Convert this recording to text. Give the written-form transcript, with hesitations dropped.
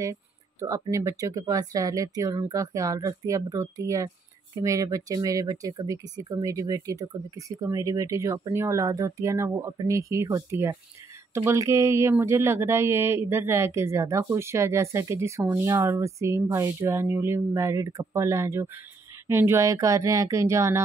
तो अपने बच्चों के पास रह लेती है और उनका ख्याल रखती है। अब रोती है कि मेरे बच्चे मेरे बच्चे, कभी किसी को मेरी बेटी तो कभी किसी को मेरी बेटी। जो अपनी औलाद होती है ना, वो अपनी ही होती है। तो बल्कि ये मुझे लग रहा है ये इधर रह के ज़्यादा खुश है, जैसा कि जी सोनिया और वसीम भाई जो है newly married couple हैं, जो एंजॉय कर रहे हैं, कहीं जाना।